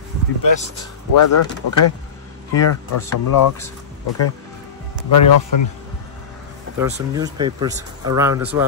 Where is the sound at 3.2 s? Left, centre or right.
Left.